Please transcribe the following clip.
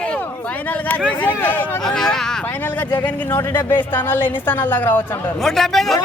Final గా జగన్ కి 170 స్థానాల్లో ఎన్ని స్థానాల దాకా రావచ్చు అంటారు? 170.